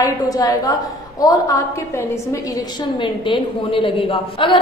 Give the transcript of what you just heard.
Tight हो जाएगा और आपके पेनिस में इरेक्शन मेंटेन होने लगेगा। अगर